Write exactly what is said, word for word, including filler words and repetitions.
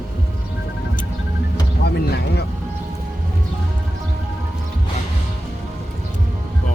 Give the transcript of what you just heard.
ว่าเป็นหนังครับ